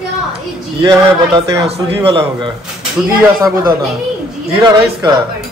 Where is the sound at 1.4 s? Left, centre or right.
Right.